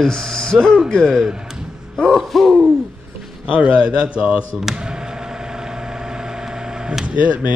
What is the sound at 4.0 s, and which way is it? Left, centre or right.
Speech, right.